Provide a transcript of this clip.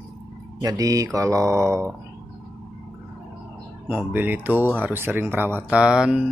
Jadi kalau mobil itu harus sering perawatan.